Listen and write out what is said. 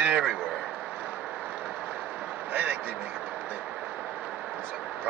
Everywhere. I think they make it.